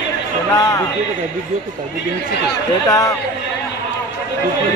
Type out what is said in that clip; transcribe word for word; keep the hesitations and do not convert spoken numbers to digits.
না। বিগ্রহ কোথায়? বিগ্রহ কোথায়? বিগ্রহ হচ্ছে কি? এটা।